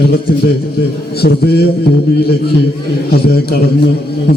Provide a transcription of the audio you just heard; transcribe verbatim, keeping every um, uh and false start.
കേരളത്തിന്റെ ഹൃദയ ഭൂമിയിലേക്ക് അദ്ദേഹം കടന്നു.